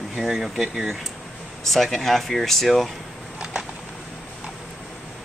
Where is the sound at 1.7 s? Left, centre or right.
Centre.